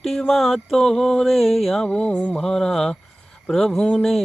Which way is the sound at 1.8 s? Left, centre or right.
Centre.